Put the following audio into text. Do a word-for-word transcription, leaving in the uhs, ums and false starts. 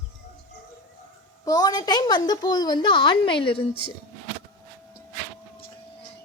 போன டைம் வந்தபோது வந்து ஆண் மயில் இருந்துச்சு.